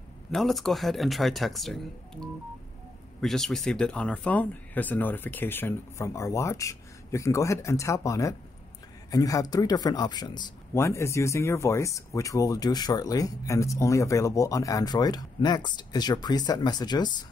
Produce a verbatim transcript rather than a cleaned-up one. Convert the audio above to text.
Now let's go ahead and try texting. We just received it on our phone. Here's a notification from our watch. You can go ahead and tap on it, and you have three different options. One is using your voice, which we'll do shortly, and it's only available on Android. Next is your preset messages.